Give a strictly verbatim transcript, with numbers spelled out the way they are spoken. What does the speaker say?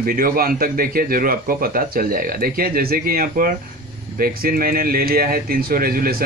Video को अंत तक देखिए, जरूर आपको पता चल जाएगा। देखिए जैसे कि यहाँ पर वैक्सीन मैंने ले लिया है तीन सौ रेजुलेशन।